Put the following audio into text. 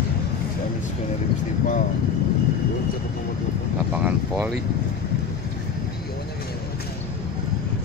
Ciamis Culinary Festival. Lapangan voli.